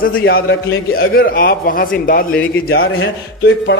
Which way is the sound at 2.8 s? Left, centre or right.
Left.